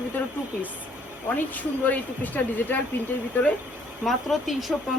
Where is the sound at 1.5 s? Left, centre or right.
Left.